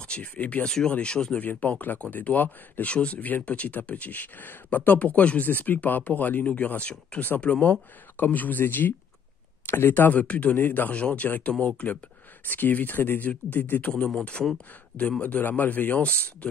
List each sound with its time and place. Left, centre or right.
0.0 s speech: left
0.7 s speech: centre
1.4 s speech: left
2.9 s speech: left
8.2 s speech: left
10.2 s speech: left
10.9 s speech: left
11.2 s speech: left